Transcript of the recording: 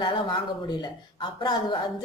வாங்க முடியல. அப்புறம் அது வந்து.